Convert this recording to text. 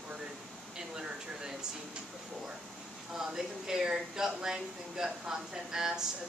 Reported in literature they had seen before. They compared gut length and gut content mass as